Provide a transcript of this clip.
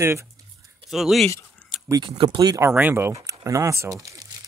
So at least we can complete our rainbow, and also.